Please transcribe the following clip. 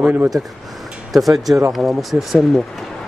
متفجرة على مصيف سلمى.